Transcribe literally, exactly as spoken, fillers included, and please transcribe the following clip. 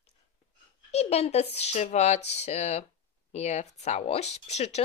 I będę zszywać je w całość, przy czym